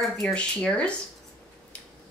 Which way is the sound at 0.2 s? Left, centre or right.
Centre.